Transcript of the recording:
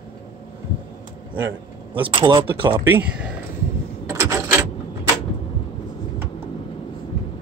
All right, let's pull out the copy.